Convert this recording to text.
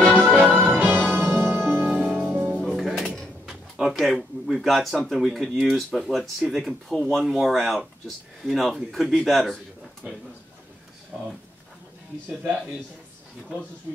Okay. Okay, we've got something we could use, but let's see if they can pull one more out. Just, you know, it could be better. He said that is the closest we.